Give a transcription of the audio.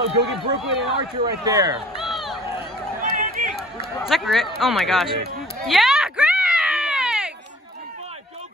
Go get Brooklyn and Archer right there. Is that Greg? Oh my gosh. Yeah, Greg!